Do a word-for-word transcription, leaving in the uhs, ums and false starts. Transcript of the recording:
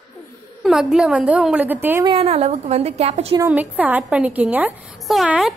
மக்கில் வந்து உங்களுக்கு தேவையான அளவுக்கு வந்து cappuccino mix add பண்ணிக்கிங்க. So add.